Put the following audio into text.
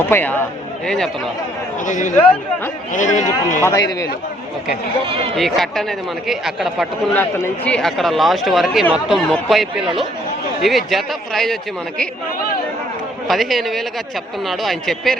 30? ఏం చెప్తున్నావు? 15,000. ఓకే. ఈ కట్ట అనేది మనకి అక్కడ పట్టుకున్నంత నుంచి అక్కడ లాస్ట్ వరకు మొత్తం 30 పిల్లలు. ఇవి జత ప్రైజ్ వచ్చి మనకి 15,000గా చెప్తున్నాడు. ఆయన చెప్పే.